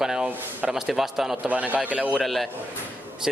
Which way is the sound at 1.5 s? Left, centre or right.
Centre.